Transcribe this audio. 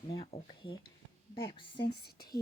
เนี่ยโอเค แบบ sensitive.